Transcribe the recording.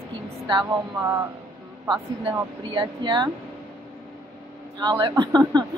Stavom pasívneho prijatia, ale.